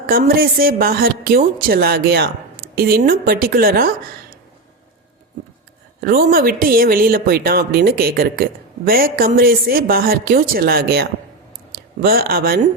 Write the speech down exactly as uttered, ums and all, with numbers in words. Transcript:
कमरे से बाहर क्यों चला गया? இது இன்னும் பர்டிகுலராக ரூமை விட்டு ஏன் வெளியில் போயிட்டான் அப்படின்னு கேட்கறக்கு. वह कमरे से बाहर क्यों चला गया? வ அவன்.